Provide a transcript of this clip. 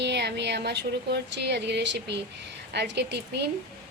আমি আমার শুরু করছি আজকের রেসিপি। আজকে টিফিন।